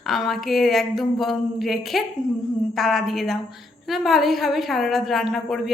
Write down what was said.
আমাকে একদম রেখে তাড়া দিয়ে দাও। না, ভালোই হবে, সারা রাত রান্না করবি।